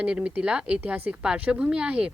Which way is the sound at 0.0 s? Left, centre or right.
Centre.